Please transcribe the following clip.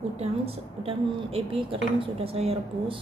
Udang ebi kering sudah saya rebus.